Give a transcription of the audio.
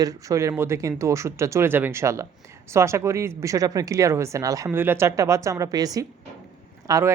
শরীরের মধ্যে কিন্তু ওষুধটা চলে যাবে ইনশাআল্লাহ। সো আশা করি বিষয়টা আপনার ক্লিয়ার হয়েছেন। আলহামদুলিল্লাহ 4টা বাচ্চা আমরা পেয়েছি। আরও।